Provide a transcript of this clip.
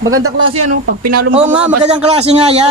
Maganda klase ano, pag pinalo mo. Oo nga, magandang klase nga yan.